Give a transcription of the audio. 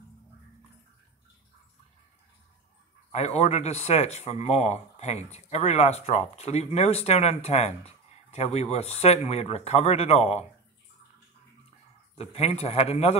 I ordered a search for more paint, every last drop, to leave no stone unturned, till we were certain we had recovered it all. The painter had another